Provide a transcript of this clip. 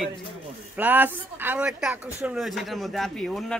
Plus আরো একটা আকর্ষণ রয়েছে এটার মধ্যে, আপনি ওড়না।